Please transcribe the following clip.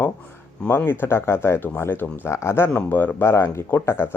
मग इथं टाकायचा आहे तुम्हाला तुमचा आधार नंबर, 12 अंकी कोड टाकायचा.